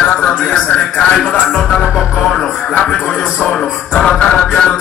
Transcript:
Otro día se le cae, no da nota a los cocolos, la aplico yo solo, todo está.